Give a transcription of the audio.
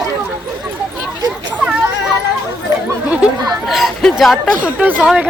যত কুটুম সব।